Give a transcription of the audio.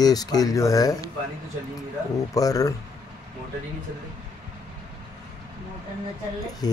ये स्केल जो है ऊपर। मोटर ही नहीं चल रही। मोटर न चल रही।